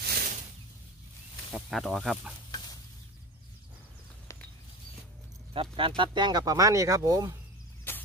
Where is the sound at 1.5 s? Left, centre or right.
Centre.